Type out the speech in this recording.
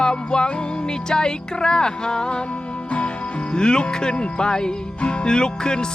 ามหวังในใจกล้าหาญ ลุกขึ้นไป ลุกขึ้น